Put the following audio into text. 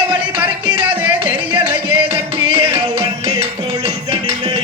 வழி மறைக்கிறதே தெரியலையே தம்பி. வள்ளி குளிதனிலே.